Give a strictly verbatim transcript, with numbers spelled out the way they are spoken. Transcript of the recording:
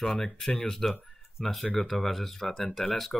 Członek przyniósł do naszego towarzystwa ten teleskop.